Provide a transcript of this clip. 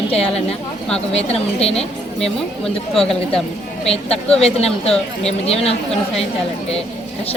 చేయాలన్నా మాకు వేతనం ఉంటేనే మేము ముందుకు పోగలుగుతాము. తక్కువ వేతనంతో మేము జీవనం కొనసాగించాలంటే కష్టం.